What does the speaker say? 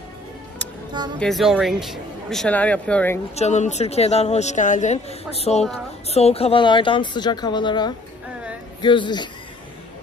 Geziyor ring. Bir şeyler yapıyor ring. Canım, Türkiye'den hoş geldin. Soğuk, soğuk havalardan sıcak havalara. Evet. Göz.